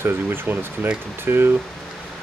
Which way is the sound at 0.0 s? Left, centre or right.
Right.